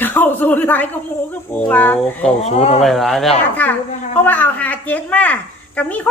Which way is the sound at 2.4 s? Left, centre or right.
Left.